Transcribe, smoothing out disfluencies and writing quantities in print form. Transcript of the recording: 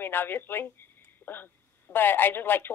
Mean, obviously, but I just like to.